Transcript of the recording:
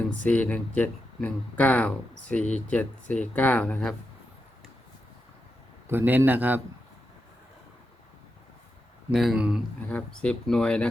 14 17 19 47 49 นะครับ ตัวเน้นนะครับ 1นะครับ10 หน่วยนะ